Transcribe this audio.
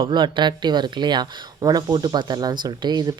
அவ்வளோ அட்ராக்டிவாக இருக்கு இல்லையா? உன போட்டு பார்த்துடலான்னு சொல்லிட்டு இது.